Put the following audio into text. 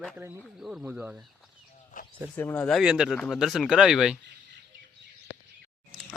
Bike લઈને નીકળી, જોર મજો આવે. સરસે હમણાં આવી અંદર તો તમને દર્શન કરાવી ભાઈ.